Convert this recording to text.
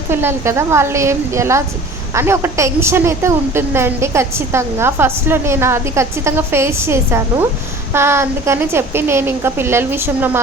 పిల్లలు కదా, వాళ్ళు ఏం ఎలా అని ఒక టెన్షన్ అయితే ఉంటుందండి ఖచ్చితంగా. ఫస్ట్లో నేను అది ఖచ్చితంగా ఫేస్ చేశాను. అందుకని చెప్పి నేను ఇంకా పిల్లల విషయంలో.